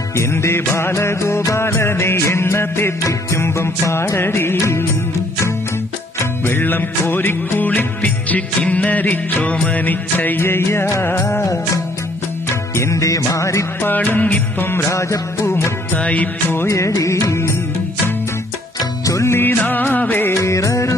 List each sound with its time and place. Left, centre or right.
0.2 s music: left
6.4 s music: left
11.4 s music: left
13.8 s music: left
16.0 s music: left
16.5 s music: left
19.0 s music: left
20.3 s music: left